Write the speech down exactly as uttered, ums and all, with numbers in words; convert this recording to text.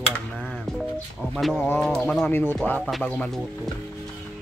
Warnan. Oh, mano, oh, mano nga minuto apa bago maluto.